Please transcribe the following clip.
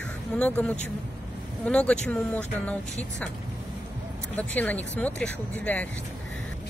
Много чему можно научиться. Вообще на них смотришь и удивляешься.